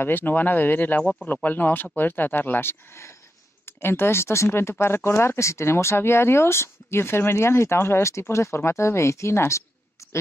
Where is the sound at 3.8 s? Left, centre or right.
Left.